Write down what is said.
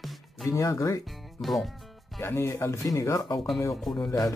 Vinaigrette blanc، يعني ال vinaigre أو كما يقولون لها.